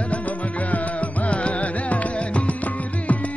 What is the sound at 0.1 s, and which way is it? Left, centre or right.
Music, left.